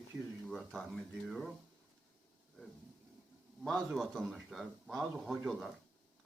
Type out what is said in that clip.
800 gibi tahmin ediyorum. Bazı vatandaşlar, bazı hocalar.